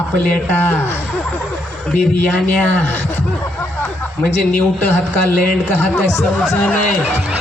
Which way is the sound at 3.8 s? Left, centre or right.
Left.